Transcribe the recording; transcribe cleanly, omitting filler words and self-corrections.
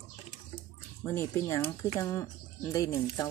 มื้อนี้เป็นหยังคือจั่งได้นึ่งเตา